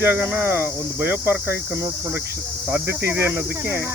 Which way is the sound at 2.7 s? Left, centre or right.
Right.